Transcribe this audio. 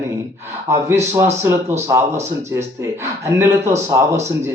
అవిశ్వాసులతో సావాసం చేస్తే, అన్యులతో సావాసం చేస్తే.